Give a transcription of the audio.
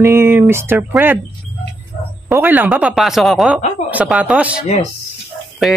Ni Mr. Fred. Okay lang ba? Papasok ako? Sapatos? Yes.